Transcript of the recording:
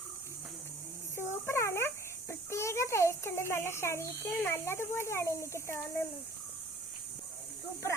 സൂപ്പറാണ്, പ്രത്യേക ടേസ്റ്റ് ഉണ്ട്. നല്ല ശരീരത്തിന് നല്ലതുപോലെയാണ് എനിക്ക് തോന്നുന്നത്. സൂപ്പറാ.